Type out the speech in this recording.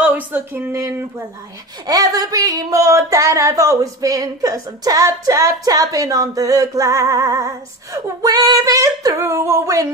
Always looking in, will I ever be more than I've always been? 'Cause I'm tap, tap, tapping on the glass, waving through a window.